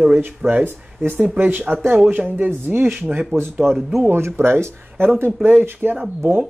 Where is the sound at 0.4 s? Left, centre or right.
Right.